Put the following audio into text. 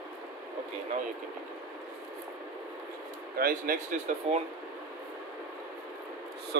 Okay, now you can take it. Guys, next is the phone. So